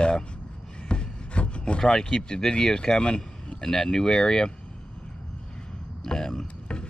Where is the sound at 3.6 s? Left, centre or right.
Centre.